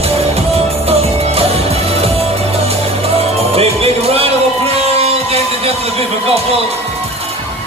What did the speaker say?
Big, big round of applause, ladies and gentlemen, the beautiful couple.